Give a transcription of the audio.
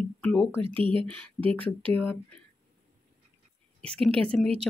Glow करती है। देख सकते हो आप स्किन कैसे मेरी।